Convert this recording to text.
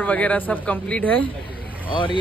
वगैरह सब कंप्लीट है। और ये।